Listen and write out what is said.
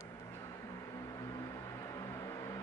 (no speech)